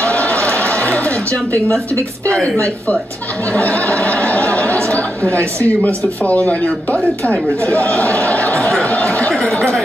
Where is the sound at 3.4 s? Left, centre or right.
Left.